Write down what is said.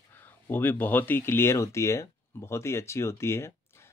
वो भी बहुत ही क्लियर होती है, बहुत ही अच्छी होती है।